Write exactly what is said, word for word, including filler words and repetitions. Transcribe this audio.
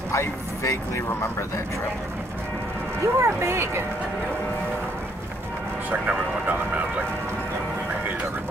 I vaguely remember that trip. You were big. Second time we went down there, man, I was like, I hated everybody.